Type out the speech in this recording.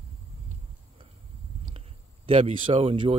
Debbie so enjoys.